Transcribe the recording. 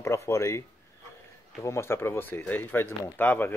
Pra fora aí. Eu vou mostrar pra vocês. Aí a gente vai desmontar, vai ver.